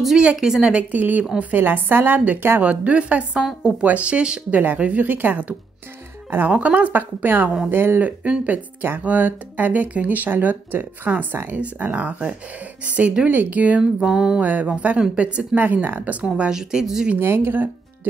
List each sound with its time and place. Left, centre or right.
0.2 s a woman's voice: centre
0.9 s a woman's voice: right
8.0 s speech: right
14.4 s speech: right
16.3 s a woman's voice: centre
17.2 s a woman's voice: right